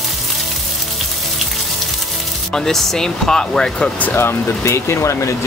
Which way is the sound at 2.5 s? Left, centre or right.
Centre.